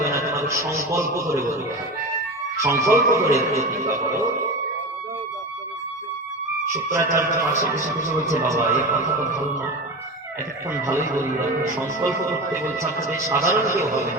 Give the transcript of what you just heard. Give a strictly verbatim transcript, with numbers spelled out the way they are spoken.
না, তোমাকে সংকল্প করে বলতে হবে। সংকল্প করে প্রতিজ্ঞা করো। শুক্রাচার্য পাশে বসে বসে বলছে, বাবা, এই কথা তো ভালো না, এতক্ষণ ভালোই বললো, এখন সংকল্প করতে বলছে, অর্থাৎ এই সাধারণ কেউ হবে না।